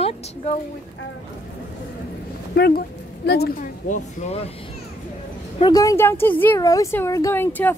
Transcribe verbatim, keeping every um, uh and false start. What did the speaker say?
Go with our. We're go- let's go. What floor? We're going down to zero, so we're going to a